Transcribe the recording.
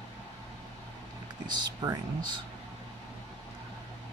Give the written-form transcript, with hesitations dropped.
Like these springs.